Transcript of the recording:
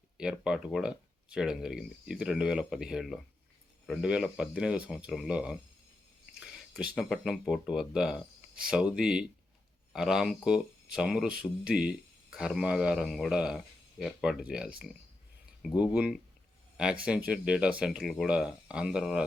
ఏర్పాటు కూడా చేయడం జరిగింది. ఇది 2017లో. 2018 సంవత్సరంలో కృష్ణపట్నం పోర్టు వద్ద సౌదీ అరామ్కో చమురు శుద్ధి కర్మాగారం కూడా ఏర్పాటు చేయాల్సింది. Google Accenture data సెంటర్లు కూడా ఆంధ్ర.